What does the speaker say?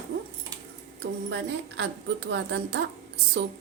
ತುಂಬಾ ಅದ್ಭುತವಾದಂಥ ಸೂಪ್.